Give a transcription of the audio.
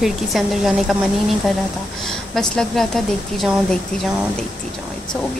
खिड़की से अंदर जाने का मन ही नहीं कर रहा था, बस लग रहा था देखती जाऊँ, देखती जाऊँ, देखती जाऊँ। It's so.